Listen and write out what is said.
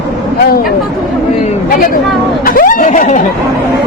เออ งั้นก็คือทำไมไม่ได้เข้า